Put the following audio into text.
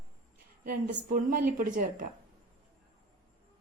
2 spoon മല്ലിപ്പൊടി ചേർക്കാം.